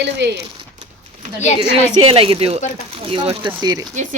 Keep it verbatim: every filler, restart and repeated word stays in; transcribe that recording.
ಇವು ಸೇಲ್ ಆಗಿದ್ವು ಇವು ಇವು ಅಷ್ಟು ಸೀರೆ.